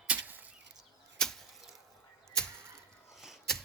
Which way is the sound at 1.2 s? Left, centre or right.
Centre.